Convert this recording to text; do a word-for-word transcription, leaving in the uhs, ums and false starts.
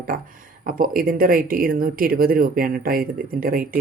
കേട്ടോ. അപ്പോൾ ഇതിന്റെ റേറ്റ് ഇരുന്നൂറ്റി ഇരുപത് രൂപയാണ് കേട്ടോ ഇതിന്റെ റേറ്റ്.